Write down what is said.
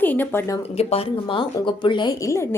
என்ன பண்ணோம், இங்க பாருங்கம்மா உங்க புள்ள இல்ல.